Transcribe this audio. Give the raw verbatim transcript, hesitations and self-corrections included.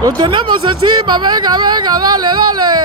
Lo tenemos encima, venga, venga, dale, dale.